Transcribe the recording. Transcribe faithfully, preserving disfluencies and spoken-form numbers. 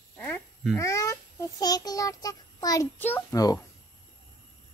Cycle ഓടിച്ച പഠിച്ചു. ഓ.